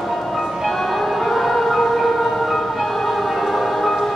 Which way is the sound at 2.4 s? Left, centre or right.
Centre.